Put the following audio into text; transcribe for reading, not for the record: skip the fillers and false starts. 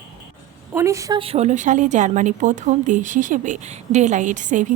1916 সালে জার্মানি প্রথম দেশ হিসেবে ডেলাইট সেভিং।